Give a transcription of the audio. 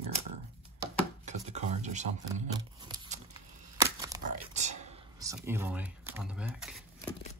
Or cut the cards or something, you know. All right, some Eloy on the back.